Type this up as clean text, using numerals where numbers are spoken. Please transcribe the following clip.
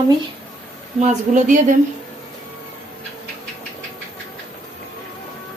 আমি মাছগুলো দিয়ে দেন।